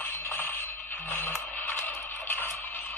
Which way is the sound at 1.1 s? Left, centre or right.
Left.